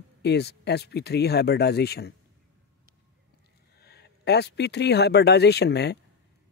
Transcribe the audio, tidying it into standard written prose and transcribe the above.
Is sp3 hybridization. sp3 hybridization में।